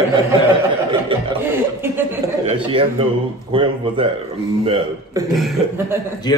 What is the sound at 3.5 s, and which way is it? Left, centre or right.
Speech, centre.